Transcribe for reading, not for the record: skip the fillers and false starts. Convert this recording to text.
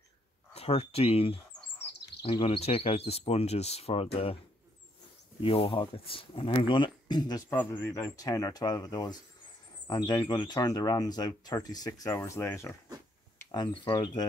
13, I'm going to take out the sponges for the yo hoggets, and I'm going to, there's probably about 10 or 12 of those, and then going to turn the rams out 36 hours later. And for the